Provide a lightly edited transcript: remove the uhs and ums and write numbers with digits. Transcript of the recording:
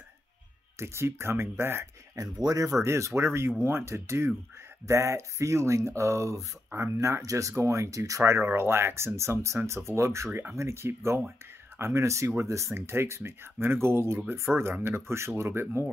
To keep coming back. And whatever it is, whatever you want to do, that feeling of I'm not just going to try to relax in some sense of luxury, I'm going to keep going. I'm going to see where this thing takes me. I'm going to go a little bit further. I'm going to push a little bit more.